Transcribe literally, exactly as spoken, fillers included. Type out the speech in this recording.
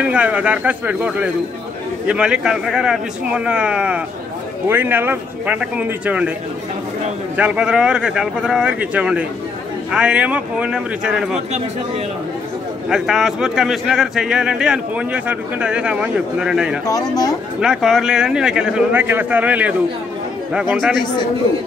దరఖాస్తు పెట్టుకోవట్లేదు. ఈ మళ్ళీ కలెక్టర్ గారి ఆఫీస్కి మొన్న పోయిన నెల పండగ ముందు ఇచ్చామండి, చలపతిరావు గారికి చలపతిరావు గారికి ఇచ్చామండి. ఆయనేమో ఫోన్ నెంబర్ ఇచ్చారండి మాకు. అది ట్రాన్స్పోర్ట్ కమిషనర్ గారు చెయ్యాలండి, ఆయన ఫోన్ చేసి అడుగుతుంటే అదే సామాన్ చెప్తున్నారండి ఆయన. నాకు కారు లేదండి, నాకు ఇలా నాకు ఇలా స్థలమే లేదు, నాకు ఉండడానికి.